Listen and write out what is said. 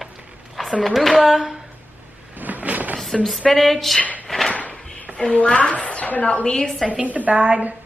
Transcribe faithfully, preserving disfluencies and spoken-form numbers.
Some arugula, some spinach, and last but not least, I think the bag.